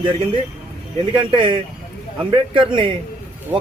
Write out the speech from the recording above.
జరిగింది. ఎందుకంటే అంబేద్కర్ని